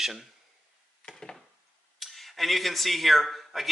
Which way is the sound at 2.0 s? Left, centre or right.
Centre.